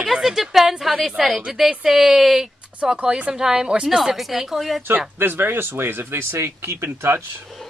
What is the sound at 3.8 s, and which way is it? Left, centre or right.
Speech, centre.